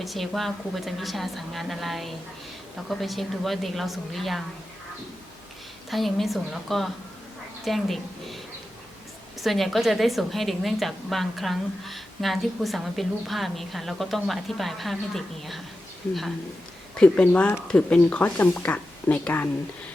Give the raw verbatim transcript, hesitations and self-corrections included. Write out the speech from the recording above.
เช็คว่าครูประจำวิชาสั่งงานอะไร แล้วก็ไปเช็คดูว่าเด็กเราส่งหรือยัง ถ้ายังไม่ส่งแล้วก็แจ้งเด็ก ส่วนใหญ่ก็จะได้ส่งให้เด็กเนื่องจากบางครั้งงานที่ครูสั่งมันเป็นรูปภาพนี้ค่ะ เราก็ต้องมาอธิบายภาพให้เด็กอย่างเงี้ยค่ะค่ะ ถือเป็นว่าถือเป็นข้อจำกัดในการ